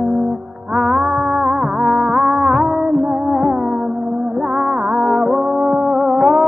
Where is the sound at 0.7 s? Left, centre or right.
Centre.